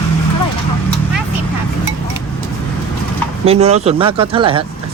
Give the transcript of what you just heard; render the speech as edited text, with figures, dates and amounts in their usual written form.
เท่าไหร่นะคะ 50ค่ะ เมนูเราส่วนมากก็เท่าไหร่ฮะ?